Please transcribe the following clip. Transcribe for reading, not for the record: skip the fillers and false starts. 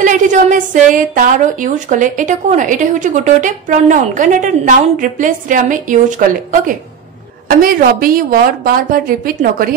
ହେଲେ ଏଠି ଯୋଉ ଆମେ ସେ, ତାର ୟୁଜ୍ କଲେ, ଏଇଟା କଣ? ଏଇଟା ହେଉଛି ଗୋଟେ ଗୋଟେ ପ୍ରନାଉନ, କାରଣ ଏଟା ନାଉନ ରିପ୍ଲେସରେ ଆମେ ୟୁଜ୍ କଲେ। ଓକେ, ଆମେ ରବି ୱାର୍ଡ ବାର ବାର ରିପିଟ୍ ନ କରି।